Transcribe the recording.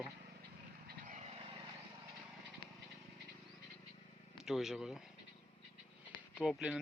જોઈ શકો છો ટોપલીની.